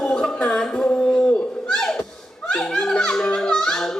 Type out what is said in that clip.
ครับนานผู้ จริงนั่งนั่งทำ